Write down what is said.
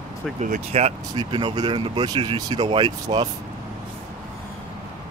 It's like there's a cat sleeping over there in the bushes. You see the white fluff.